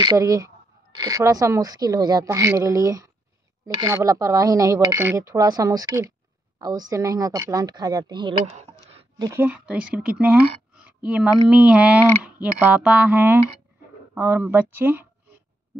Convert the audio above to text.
करिए तो थोड़ा सा मुश्किल हो जाता है मेरे लिए, लेकिन अब लापरवाही नहीं बरतेंगे। थोड़ा सा मुश्किल और उससे महंगा का प्लांट खा जाते हैं ये लोग। देखिए तो इसके कितने हैं, ये मम्मी हैं, ये पापा हैं और बच्चे।